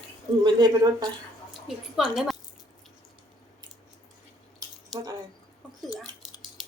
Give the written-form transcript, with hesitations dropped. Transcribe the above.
ไม่ได้ไปรถไป หยุดก่อนได้ไหม รถอะไร มะเขือ